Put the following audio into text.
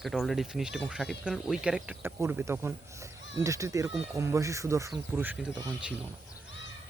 Already finished এবং শাকিব খানের ওই ক্যারেক্টারটা করবে তখন ইন্ডাস্ট্রিতে এরকম কম বয়সী সুদর্শন পুরুষ কিন্তু তখন ছিল না।